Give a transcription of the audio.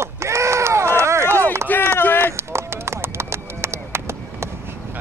Yeah! Keep paddling.